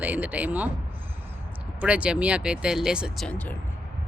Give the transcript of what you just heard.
అయింది టైము. ఇప్పుడే జమియాకైతే వెళ్ళేసి వచ్చాను చూడండి.